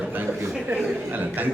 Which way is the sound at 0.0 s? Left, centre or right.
Right.